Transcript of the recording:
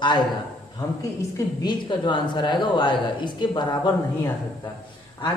आएगा, हमके इसके बीच का जो आंसर आएगा वो आएगा, इसके बराबर नहीं आ सकता।